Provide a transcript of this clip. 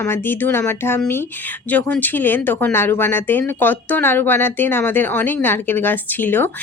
আমার দিদুন, আমার ঠাম্মি যখন ছিলেন তখন নাড়ু বানাতেন, কত নাড়ু বানাতেন। আমাদের অনেক নারকেল গাছ ছিল।